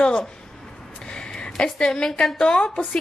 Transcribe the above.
Todo. Me encantó, pues sí.